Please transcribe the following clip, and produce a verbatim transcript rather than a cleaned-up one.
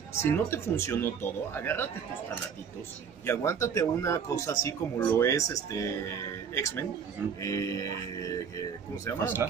Si no te funcionó todo, agárrate tus tanatitos y aguántate una cosa así como lo es este X-Men, eh, ¿cómo se llama?